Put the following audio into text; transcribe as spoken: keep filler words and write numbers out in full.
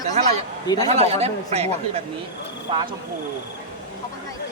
แต่ถ้าเรา ดีนะ แต่ถ้าเราอยากได้ อย่าบอกว่า แปลกก็คือแบบนี้ ฟ้าชมพู เขาไม่ให้